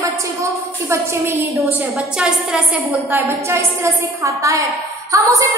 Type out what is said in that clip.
बच्चे को कि बच्चे में ये दोष है, बच्चा इस तरह से बोलता है, बच्चा इस तरह से खाता है। हम उसे।